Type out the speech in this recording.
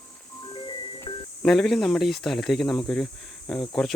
നിലവിൽ നമ്മുടെ ഈ സ്ഥലത്തേക്ക് നമുക്കൊരു കുറച്ച്.